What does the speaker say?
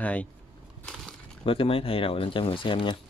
Thay với cái máy thay rồi lên cho người xem nha.